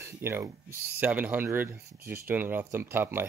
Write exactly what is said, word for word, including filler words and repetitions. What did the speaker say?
You know, seven hundred, just doing it off the top of my